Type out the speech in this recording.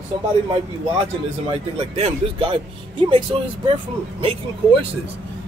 Somebody might be watching this and might think like, damn, this guy, he makes all his bread from making courses.